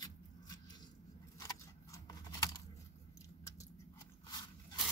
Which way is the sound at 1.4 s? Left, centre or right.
Centre.